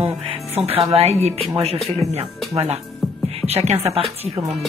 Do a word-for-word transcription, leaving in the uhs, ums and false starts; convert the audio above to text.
son travail et puis moi je fais le mien. Voilà. Chacun sa partie, comme on dit.